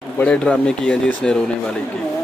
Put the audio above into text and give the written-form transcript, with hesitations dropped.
बड़े ड्रामे किए हैं जी इसने रोने वाले की।